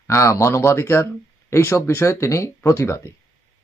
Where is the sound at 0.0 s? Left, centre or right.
Left.